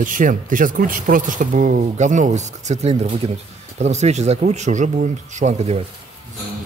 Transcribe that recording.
Зачем? Ты сейчас крутишь просто, чтобы говно из цилиндров выкинуть. Потом свечи закрутишь, и уже будем шланг одевать.